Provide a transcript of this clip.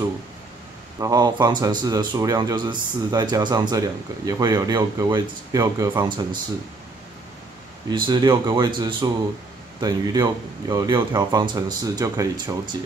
然后方程式的数量就是4，再加上这两个，也会有六个方程式。于是六个未知数等于有六条方程式就可以求解。